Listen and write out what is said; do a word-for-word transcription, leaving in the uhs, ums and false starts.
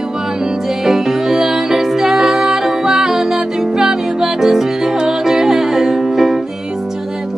One day you'll understand. I don't want nothing from you, but just really hold your hand. Please, till that.